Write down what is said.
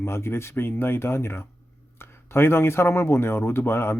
마길의 집에 있나이다 하니라. 다윗 왕이 사람을 보내어 로드발.